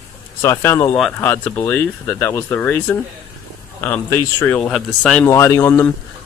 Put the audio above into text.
So I found the light hard to believe that that was the reason. These three all have the same lighting on them.